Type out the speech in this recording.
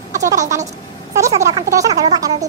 actuator that is damaged. So this will be the configuration of the robot that will be